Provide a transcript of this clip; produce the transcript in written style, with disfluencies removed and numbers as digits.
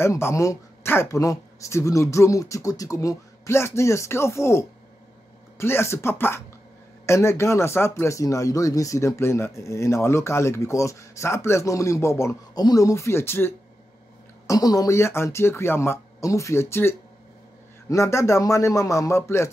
Mba mo type no, Stephen Oduro mu, Tiko Tiko mu players no yɛ skillful players papa. Ɛnɛ Ghana saa players yi na you don't even see them playing in our local league because saa players no ɔmo ni bɔɔbɔ no, ɔmo na ɔmo fi akyire, ɔmo na ɔmo yɛ anti akua ma ɔmo fi akyire na dada ma ne mama ma players.